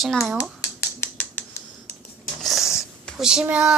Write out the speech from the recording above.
보시나요? 보시면.